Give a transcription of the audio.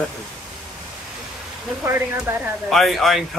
Imparting our bad habits. I